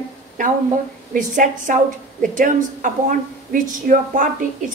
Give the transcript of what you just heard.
November, which sets out the terms upon which your party is.